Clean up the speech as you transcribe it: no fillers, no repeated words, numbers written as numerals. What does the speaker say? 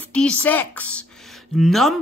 56. Number